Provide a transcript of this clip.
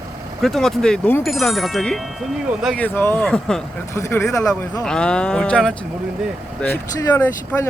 그랬던 것 같은데 너무 깨끗한데 갑자기? 손님이 온다기 해서 도색을 해달라고 해서 올지 안 할지 모르겠는데 네. 17년에 18년.